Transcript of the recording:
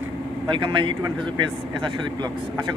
Welcome my YouTube and Facebook page SR Sajib Vlogs. Asha.